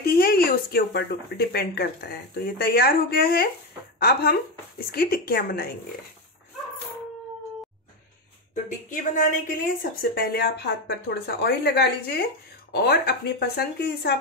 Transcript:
है, ये उसके ऊपर डिपेंड करता है। तो ये तैयार हो गया है। अब हम इसकी टिक्कियाँ बनाएंगे। तो टिक्की बनाने के लिए सबसे पहले आप हाथ पर थोड़ा सा ऑयल लगा लीजिए और अपनी पसंद के हिसाब।